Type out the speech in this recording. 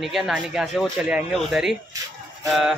नानी के यहाँ से वो चले आएंगे उधर ही।